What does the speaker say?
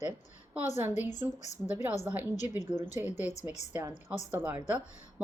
Bazen de yüzün bu kısmında biraz daha ince bir görüntü elde etmek isteyen hastalarda.